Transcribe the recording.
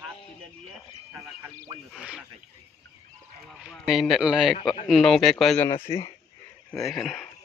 এই নৌকায় কয়জন আছি দেখেন।